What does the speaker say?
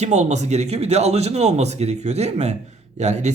Kim olması gerekiyor? Bir de alıcının olması gerekiyor, değil mi? Yani.